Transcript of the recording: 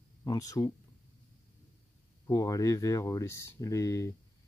En dessous pour aller vers les